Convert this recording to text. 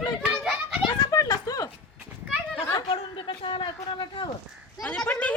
कसा पडलास तू? कसं पडून बी कसा आलाय कोणाला ठाव. आणि पट्टी.